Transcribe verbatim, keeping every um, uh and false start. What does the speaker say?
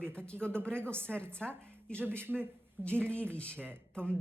Takiego dobrego serca i żebyśmy dzielili się tą.